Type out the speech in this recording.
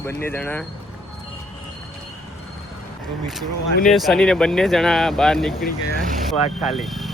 બંને જણા. તો મિત્રો, હું ને સનીને બંને જણા બહાર નીકળી ગયા. વાત ખાલી.